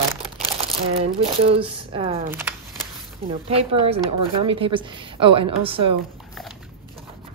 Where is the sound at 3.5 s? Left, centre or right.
Centre.